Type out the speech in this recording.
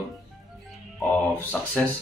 Of success.